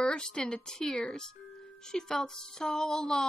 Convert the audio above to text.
Burst into tears. She felt so alone.